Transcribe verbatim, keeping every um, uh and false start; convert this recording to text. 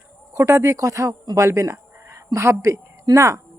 খোঁটা দিয়ে কথাও বলবে না, ভাববে না।